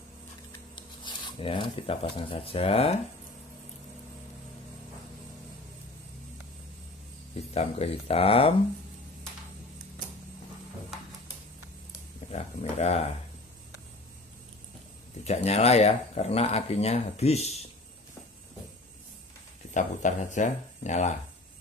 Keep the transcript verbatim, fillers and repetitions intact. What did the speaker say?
Ya, kita pasang saja. Hitam ke hitam, merah ke merah. Tidak nyala ya, karena akinya habis. Kita putar saja, nyala.